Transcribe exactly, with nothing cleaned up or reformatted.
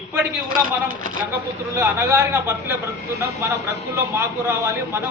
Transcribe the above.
ఇప్పటికీ కూడా మనం గంగపుత్రులు అణగారిన బతుకులే బ్రతుకుతున్నాం. మన బ్రతుకుల్లో మార్పు రావాలి. మనం.